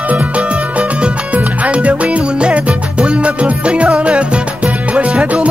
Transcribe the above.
من عند وين ولات ولات السيارات، واش هادو.